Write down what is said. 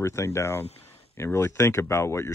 Everything down and really think about what you're